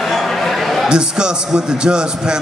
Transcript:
Discuss with the judge panel.